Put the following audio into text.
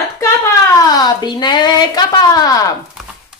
Capa! Bine, capa!